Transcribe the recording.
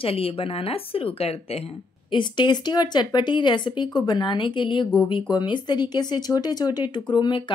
चलिए बनाना शुरू करते हैं। इस टेस्टी और चटपटी रेसिपी को बनाने के लिए गोभी को हम इस तरीके से छोटे छोटे टुकड़ों में